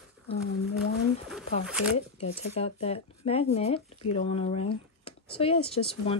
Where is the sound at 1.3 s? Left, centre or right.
Centre.